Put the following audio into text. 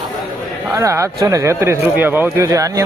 આના 736 રૂપિયા ભાવ થયો છે. આની.